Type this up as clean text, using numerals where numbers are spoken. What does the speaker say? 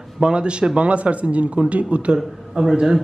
বাংলাদেশে Bangla search engine কোনটি? উত্তর আপনারা জানেন।